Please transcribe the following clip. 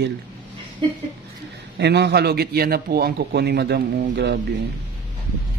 Ay mga kalugit, yan na po ang kuko ni Madam. Oh, grabe.